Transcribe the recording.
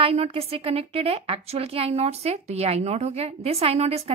I naught किससे connected है? Actual के आई नॉट से, तो ये आई नॉट हो गया। This I naught is